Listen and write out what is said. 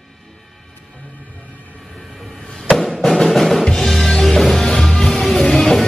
(no speech)